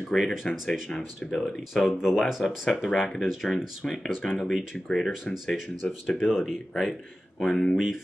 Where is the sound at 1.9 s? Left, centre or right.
Centre.